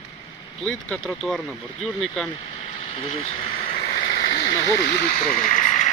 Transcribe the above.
Плитка тротуарна, бордюрний камінь лежить. Ну, нагору їдуть тролейбуси.